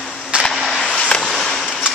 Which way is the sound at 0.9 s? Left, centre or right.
Left.